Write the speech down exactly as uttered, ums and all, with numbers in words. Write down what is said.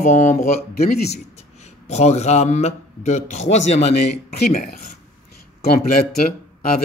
Novembre deux mille dix-huit. Programme de troisième année primaire. Complète.